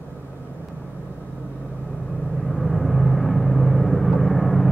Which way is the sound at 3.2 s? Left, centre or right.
Centre.